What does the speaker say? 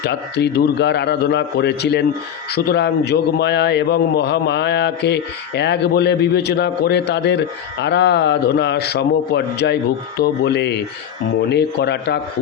ধাত্রী দুর্গার আরাধনা করেছিলেন। সুতরাং যোগমায়া এবং মহামায়াকে এক বলে বিবেচনা করে তাদের আরাধনা সমপর্যায়ভুক্ত বলে মনে করাটা।